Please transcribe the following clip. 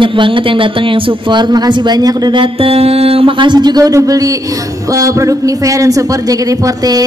Banyak banget yang datang, yang support. Makasih banyak udah datang. Makasih juga udah beli produk Nivea dan support JKT48.